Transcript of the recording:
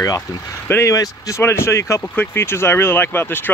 Often. But anyways, just wanted to show you a couple quick features I really like about this truck.